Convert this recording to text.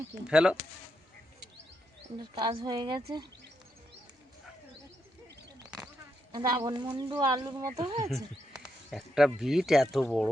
ফেলো। কাজ হয়ে গেছে। রাবণ মুন্ডু আলুর মতো হয়েছে। একটা বিট এত বড়।